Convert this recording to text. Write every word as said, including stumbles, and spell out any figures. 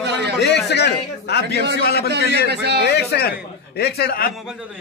एक सेकंड, आप बीएमसी वाला बन के लिए, एक सेकंड, एक सेकंड, आप।